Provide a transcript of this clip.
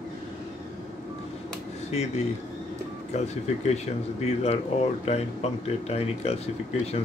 See the calcifications. These are all tiny, punctate, tiny calcifications.